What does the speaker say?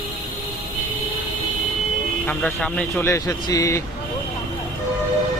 আমরা সামনে চলে এসেছি।